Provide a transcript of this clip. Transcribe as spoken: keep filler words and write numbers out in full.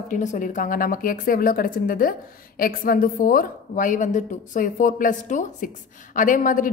அப்படின்னு சொல்லியிருக்காங்க. நமக்கு எக்ஸ் எவ்வளோ கிடச்சிருந்தது? எக்ஸ் வந்து ஃபோர், ஒய் வந்து two. So four plus two six. அதே மாதிரி.